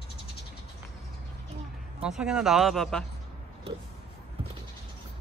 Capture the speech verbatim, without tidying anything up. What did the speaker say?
어, 성현아 나와봐봐.